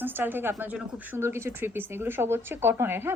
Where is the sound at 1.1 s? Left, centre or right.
Right.